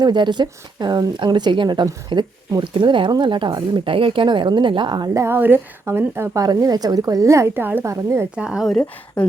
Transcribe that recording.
വിചാരിച്ച് അങ്ങോട്ട് ചെയ്യണം കേട്ടോ. ഇത് മുറിക്കുന്നത് വേറെ ഒന്നുമല്ല കേട്ടോ, അതിൽ മിഠായി കഴിക്കാനോ വേറെ ഒന്നിനല്ല. ആളുടെ ആ ഒരു അവൻ പറഞ്ഞു വെച്ച ഒരു കൊല്ലമായിട്ട് ആൾ പറഞ്ഞു വെച്ച ആ ഒരു